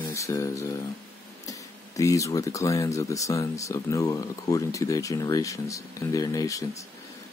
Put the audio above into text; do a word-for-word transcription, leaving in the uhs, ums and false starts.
It says, uh, these were the clans of the sons of Noah according to their generations and their nations.